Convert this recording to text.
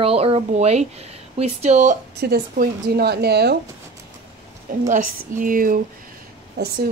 Or a boy. We still, to this point, do not know, unless you assume.